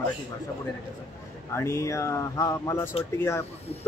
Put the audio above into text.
मराठी भाषा पुढे नेण्याचा. आणि हा मला असं वाटतं की हा उत्तम.